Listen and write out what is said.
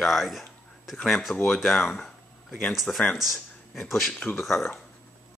Guide to clamp the board down against the fence and push it through the cutter.